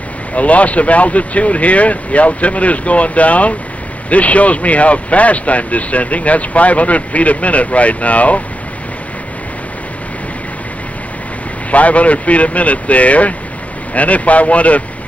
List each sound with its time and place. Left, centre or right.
0.3 s speech: left
11.7 s speech: left